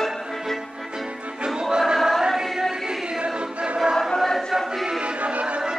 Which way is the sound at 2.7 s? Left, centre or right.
Centre.